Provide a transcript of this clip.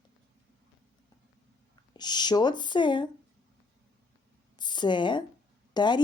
Що це? Це тарілка.